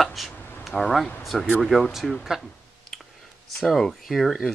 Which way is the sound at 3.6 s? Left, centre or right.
Left.